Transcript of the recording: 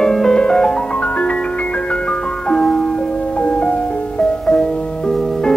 (no speech)